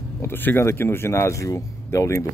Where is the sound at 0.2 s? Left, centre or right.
Left.